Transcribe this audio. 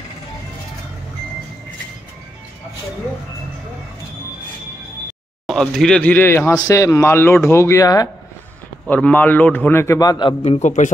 अब धीरे धीरे यहाँ से माल लोड हो गया है और माल लोड होने के बाद अब इनको पैसा।